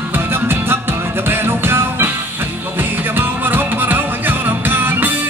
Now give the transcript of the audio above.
หน่อยทำนิดทับหน่อยจะแม่นกเจ้าให้ว่าพี่จะเมามารบมาเราให้เจ้ารำการนี้